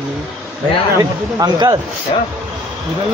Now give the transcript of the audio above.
Uncle.